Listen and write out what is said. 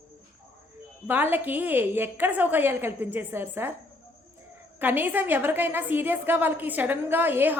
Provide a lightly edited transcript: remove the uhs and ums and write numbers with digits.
వాళ్ళకి ఎక్కడ సౌకర్యాలు కల్పించేశారు సార్? కనీసం ఎవరికైనా సీరియస్గా వాళ్ళకి సడన్గా ఏ